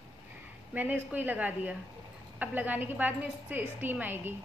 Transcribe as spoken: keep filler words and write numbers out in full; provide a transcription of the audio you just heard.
मैंने इसको ही लगा दिया। अब लगाने के बाद में इससे स्टीम आएगी।